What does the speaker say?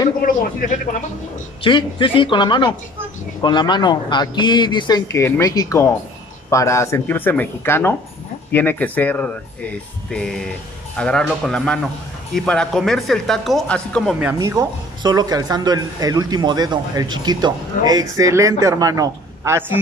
¿Cómo lo como así de frente con la mano? Sí, con la mano. Con la mano. Aquí dicen que en México, para sentirse mexicano, tiene que ser, agarrarlo con la mano. Y para comerse el taco, así como mi amigo, solo que alzando el último dedo, el chiquito. Excelente, hermano. Así.